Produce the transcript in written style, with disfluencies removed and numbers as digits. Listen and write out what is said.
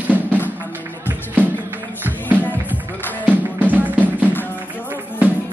I'm in the kitchen cooking things she likes. Red bone dry.